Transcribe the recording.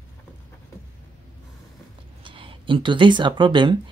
Into this problem,